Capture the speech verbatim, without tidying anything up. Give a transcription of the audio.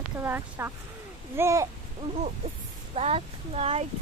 Arkadaşlar ve bu ıslaklar.